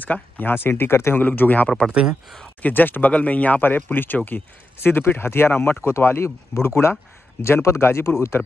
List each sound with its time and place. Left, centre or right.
0.0 s speech: left
0.7 s speech: left
1.2 s speech: left
1.9 s speech: centre
2.6 s speech: left
3.1 s speech: left
4.7 s speech: left
5.9 s speech: left